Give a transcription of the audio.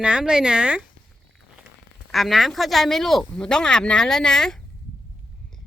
น้ำเลยนะ อาบน้ำเข้าใจไหมลูก หนูต้องอาบน้ำแล้วนะ